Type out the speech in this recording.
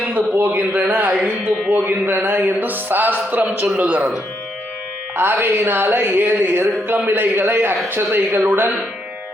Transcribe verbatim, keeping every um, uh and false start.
போகின்றன, அழிந்து போகின்றன என்று சாஸ்திரம் சொல்லுகிறது. ஆகையினால ஏழு எருக்கமிலைகளை அக்ஷதைகளுடன்.